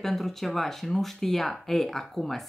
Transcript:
Pentru ceva și nu știa, ei, acum.